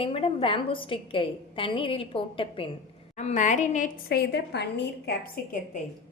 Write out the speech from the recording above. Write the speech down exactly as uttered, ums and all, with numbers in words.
நிமிடம் பேம்பு ஸ்டிக்கை தண்ணீரில் போட்ட பின் நாம் மேரினேட் செய்த பன்னீர் கேப்சிகத்தை.